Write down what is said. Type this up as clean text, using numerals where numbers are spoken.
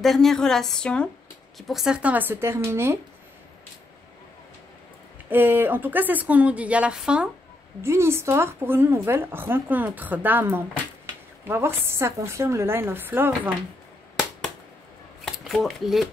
Dernière relation qui pour certains va se terminer. Et en tout cas, c'est ce qu'on nous dit. Il y a la fin d'une histoire pour une nouvelle rencontre d'âme. On va voir si ça confirme le Line of Love pour les